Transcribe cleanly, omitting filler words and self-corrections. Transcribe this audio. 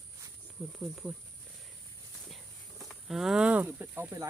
พูนพูนพูน อ้าว เอาไปหลาย